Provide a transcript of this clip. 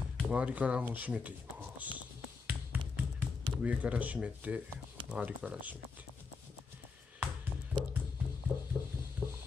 周りからも締めていきます。上から締めて、周りから締めて。